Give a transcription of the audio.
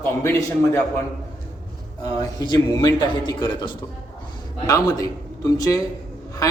कॉम्बिनेशनमध्ये आपण ही जी मुवमेंट आहे ती करत असतो. यामध्ये तुमचे.